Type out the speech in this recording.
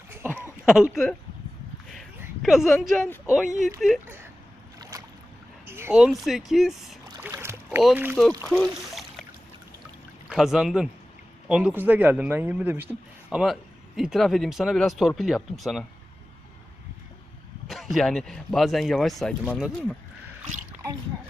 16. Kazanacaksın. 17. 18. 19. Kazandın. 19'da geldim, ben 20 demiştim. Ama itiraf edeyim sana, biraz torpil yaptım sana. Yani bazen yavaş saydım, anladın mı? Evet.